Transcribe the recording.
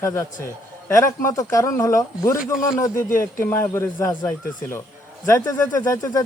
যাচ্ছে। এর একমাত্র কারণ হলো বুড়িগঙ্গা নদী দিয়ে একটি মায়াবরী জাহাজ যাইতেছিল। যাইতে যাইতে যাইতে যাইতে।